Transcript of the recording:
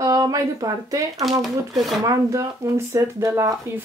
Mai departe, am avut pe comandă un set de la Yves.